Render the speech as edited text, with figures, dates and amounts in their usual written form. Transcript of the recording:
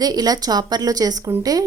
ఇలా చాపర్లో చేసుకుంటే.